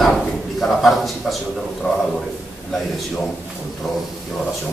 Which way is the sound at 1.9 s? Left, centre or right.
Centre.